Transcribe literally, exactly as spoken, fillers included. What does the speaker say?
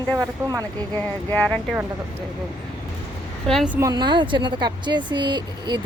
వరకు మనకి గ్యారంటీ ఉండదు. ఫ్రెండ్స్, మొన్న చిన్నది కట్ చేసి ఈ.